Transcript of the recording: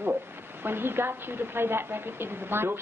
When he got you to play that record, it was a